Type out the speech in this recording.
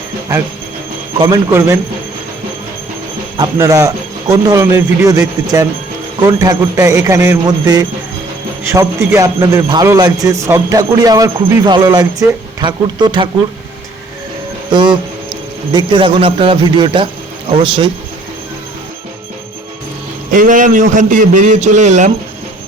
আর comment করবেন আপনারা কোন ধরনের ভিডিও দেখতে চান, কোন ঠাকুরটা এখানের মধ্যে সব থেকে আপনাদের ভালো লাগছে। সব ঠাকুরই আমার খুবই ভালো লাগছে, ঠাকুর তো ঠাকুর। তো দেখতে থাকুন আপনারা ভিডিওটা অবশ্যই। এইবার আমি ওখান থেকে বেরিয়ে চলে এলাম।